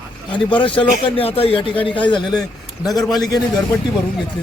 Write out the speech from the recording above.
आणि बऱ्याचशा लोकांनी आता या ठिकाणी काय झालेलं आहे, नगरपालिकेने घरपट्टी भरून घेतली.